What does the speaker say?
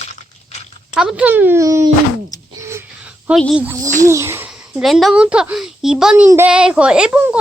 아무튼 랜덤 헌터 2번인데 그 일본 거.